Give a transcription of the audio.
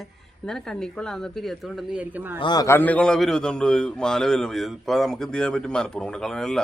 എന്താണ് കണ്ണിക്കൊള്ളാന്ന് പിരിയത്തുണ്ടെന്ന് വിചാരിക്കും. ആ കണ്ണിക്കൊള്ള പിരിവത്തുണ്ട്, മാല വരും. ഇപ്പൊ നമുക്ക് എന്ത് ചെയ്യാൻ പറ്റും? മനപ്പൂർവ്വം കൊണ്ട് കളയല്ല.